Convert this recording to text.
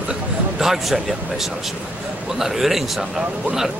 Daha güzel yapmaya çalışırdık. Bunlar öyle insanlardı. Bunlar.